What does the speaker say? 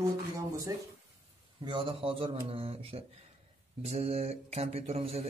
O'tadigan bo'lsak, bu yoqda hozir mana o'sha bizada kompyuterimizda.